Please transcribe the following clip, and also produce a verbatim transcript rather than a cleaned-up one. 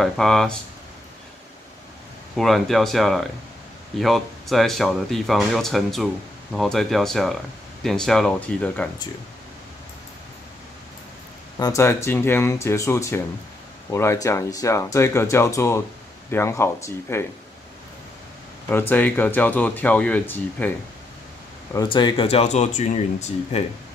百趴忽然掉下来，以后在小的地方又撑住，然后再掉下来，点下楼梯的感觉。那在今天结束前，我来讲一下，这个叫做良好级配，而这一个叫做跳跃级配，而这一个叫做均匀级配。